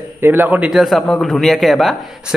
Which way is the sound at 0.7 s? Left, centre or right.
Centre.